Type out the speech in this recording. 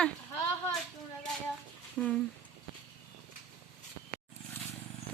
হ্যাঁ হ্যাঁ, তোমরা যাও। হুম।